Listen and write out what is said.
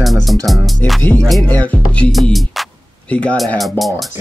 Sometimes. If he NFGE, he gotta have bars.